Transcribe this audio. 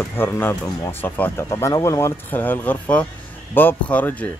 ابهرنا بمواصفاته. طبعا أول ما ندخل هاي الغرفة باب خارجي.